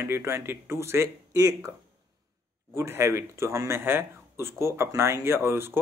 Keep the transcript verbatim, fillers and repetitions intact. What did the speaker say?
Twenty twenty two से एक good habit जो हम में है उसको अपनाएंगे और उसको।